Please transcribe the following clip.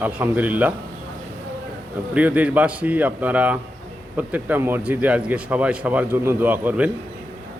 আলহামদুলিল্লাহ। প্রিয় দেশবাসী, আপনারা প্রত্যেকটা মসজিদে আজকে সবাই সবার জন্য দোয়া করবেন।